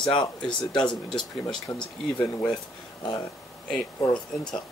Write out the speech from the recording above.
Out is it doesn't. It just pretty much comes even with Intel.